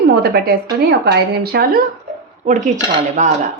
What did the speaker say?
మూత పెట్టేసుకొని ఒక 5 నిమిషాలు ఉడికించుకోవాలి బాగా.